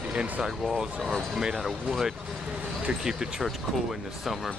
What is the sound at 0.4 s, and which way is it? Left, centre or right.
Speech, centre.